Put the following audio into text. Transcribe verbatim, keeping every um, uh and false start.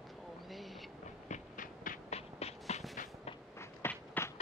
โผล่มาดิ